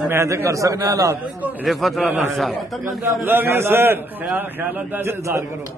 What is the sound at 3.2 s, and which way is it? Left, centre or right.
A man's voice, right.